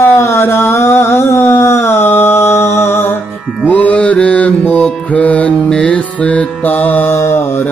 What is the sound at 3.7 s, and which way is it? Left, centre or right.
Mantra, centre.